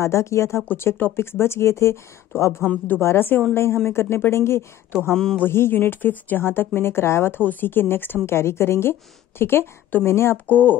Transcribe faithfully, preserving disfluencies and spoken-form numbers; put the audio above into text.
आधा किया था, कुछ एक टॉपिक्स बच गए थे, तो अब हम दोबारा से ऑनलाइन हमें करने पड़ेंगे। तो हम वही यूनिट फिफ्थ जहाँ तक मैंने कराया हुआ था उसी के नेक्स्ट हम कैरी करेंगे, ठीक है। तो मैंने आपको।